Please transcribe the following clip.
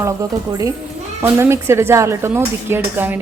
മുളകൊക്കെ കൂടി ഒന്ന് മിക്സിയുടെ ജാറിലിട്ടൊന്ന് ഒതുക്കിയെടുക്കാൻ വേണ്ടി.